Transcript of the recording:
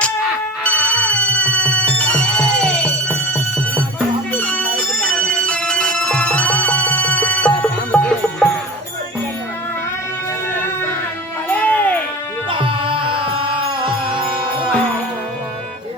பாம்பு.